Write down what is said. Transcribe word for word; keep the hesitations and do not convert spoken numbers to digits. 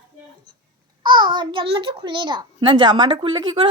ও, জামাটা খুলে দাও। না, জামাটা খুললে কি করে?